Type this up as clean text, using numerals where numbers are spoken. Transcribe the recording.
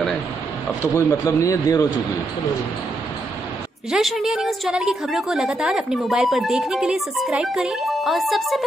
करें, अब तो कोई मतलब नहीं है, देर हो चुकी है। Rush India news channel की खबरों को लगातार अपने मोबाइल पर देखने के लिए सब्सक्राइब करें और सबसे।